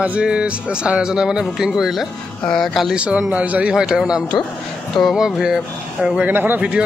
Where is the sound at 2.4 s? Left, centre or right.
Centre.